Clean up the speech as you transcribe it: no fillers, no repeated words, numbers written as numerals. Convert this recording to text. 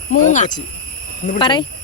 മൂങ്ങ. പറയ്.